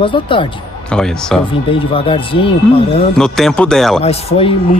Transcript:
Da tarde. Olha só. Eu vim bem devagarzinho, parando. No tempo dela. Mas foi muito.